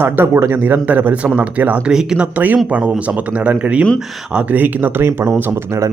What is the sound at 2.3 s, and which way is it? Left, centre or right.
Speech, right.